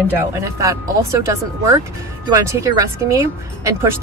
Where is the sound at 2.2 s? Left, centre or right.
Centre.